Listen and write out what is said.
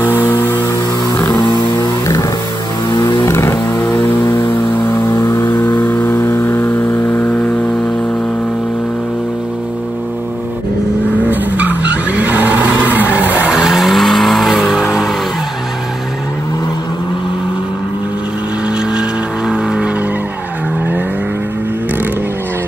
(no speech)